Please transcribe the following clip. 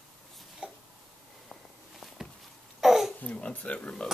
He wants that remote.